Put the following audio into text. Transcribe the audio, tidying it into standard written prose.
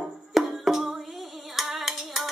Tiên lối ai.